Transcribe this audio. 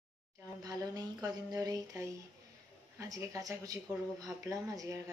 আমার ভালো নেই কদিন ধরেই, তাই আজকে কাচাকুচি করবো ভাবলাম, আজকে আর।